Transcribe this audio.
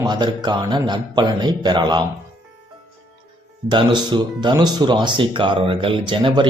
அதற்கான நற்பலனை பெறலாம். தனுசு ராசிக்காரர்கள் ஜனவரி.